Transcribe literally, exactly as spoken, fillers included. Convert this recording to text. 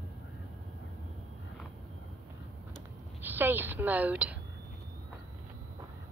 Safe mode.